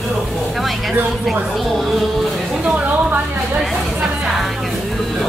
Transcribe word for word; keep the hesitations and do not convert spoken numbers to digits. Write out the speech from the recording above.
咁我而家試食先，第一次食生嘅。